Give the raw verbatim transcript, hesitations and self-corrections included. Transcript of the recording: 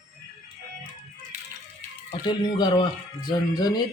Hotel new गारवा, झणझणीत.